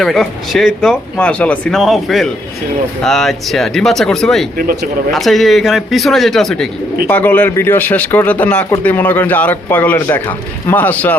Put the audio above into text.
সেই তো মাশাআল্লাহ, সিনেমাও ফেল। আচ্ছা, ডিম বাচ্চা করছে ভাই? ডিম বাচ্চা করা ভাই। আচ্ছা, এই যে এখানে পিছনে যেটা আছে ওটা কি? পাগলের ভিডিও শেষ করতে না করতে মনে করেন যে আরেক পাগলের দেখা, মাশাআল্লাহ।